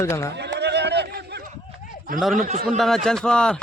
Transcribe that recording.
இருக்காங்க. ரெண்டாவது run push பண்ணிட்டாங்க. Chance for.